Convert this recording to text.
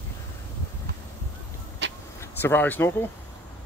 Safari snorkel.